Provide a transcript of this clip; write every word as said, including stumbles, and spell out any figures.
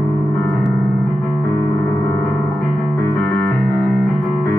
(no speech)